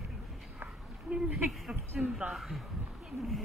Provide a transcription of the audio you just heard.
흰색 겹친다.